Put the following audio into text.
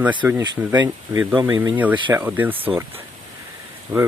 На сьогоднішній день відомий мені лише один сорт. Ви